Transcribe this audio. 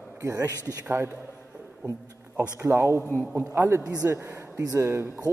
Gerechtigkeit und aus Glauben und alle diese